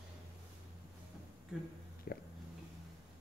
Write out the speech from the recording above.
Good. Yep.